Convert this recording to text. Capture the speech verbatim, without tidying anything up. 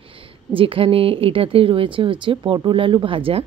যেখানে এটাতে রয়েছে হচ্ছে পটল আলু ভাজা।